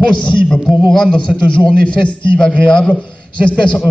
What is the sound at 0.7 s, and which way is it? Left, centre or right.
Speech, centre.